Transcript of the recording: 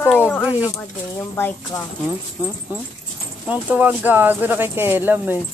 Kobe. Yung ano ko din, yung bike ko. Hmm? Ang tuwang gago na kay Kelam eh.